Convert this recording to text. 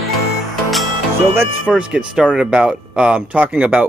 So let's first get started about talking about